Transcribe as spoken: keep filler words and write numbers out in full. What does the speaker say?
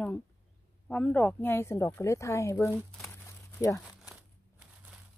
ว่ามันดอกไงสันดอกก็เลยทายให้เบิ่ง เดี๋ยว